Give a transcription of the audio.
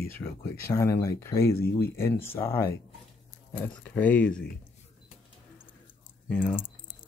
Real quick, shining like crazy. We inside. That's crazy. You know?